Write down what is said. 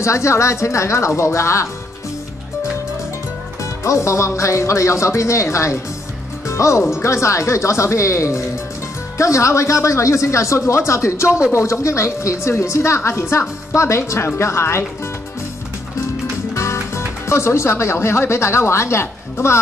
相之後咧，請大家留步嘅嚇。好，望望係我哋右手邊先，係。好，唔該晒，跟住左手邊。跟住下一位嘉賓，我邀請嘅係信和集團租務部總經理田兆元先生，阿田生，頒俾長腳蟹。個水上嘅遊戲可以俾大家玩嘅，咁啊。